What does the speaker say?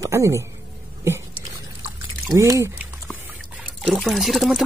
Apaan ini? Wih, truk pasir teman-teman.